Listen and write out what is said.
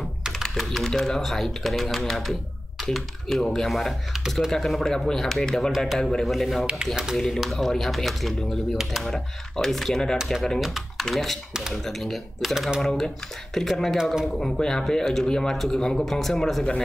तो inter the height करेंगे हम यहाँ पे, ठीक, ये हो गया हमारा। उसके बाद क्या करना पड़ेगा आपको, यहाँ पे double data variable लेना होगा, तो यहाँ पे ये ले लूँगा और यहाँ पे एच ले लूँगा जो भी होता है हमारा। और स्कैनर डाट क्या करेंगे, नेक्स्ट डबल कर लेंगे। दूसरा काम हमारा हो गया। फिर करना क्या होगा हमको यहाँ पे जो भी हमारा, चूँकि हमको फंक्शन मॉडल से करना है।